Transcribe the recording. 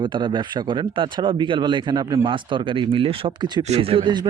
তারা ব্যবসা করেন। তাছাড়াও বিকালবেলা এখানে আপনি মাছ তরকারি মিলে সবকিছু পেয়ে যাবেন।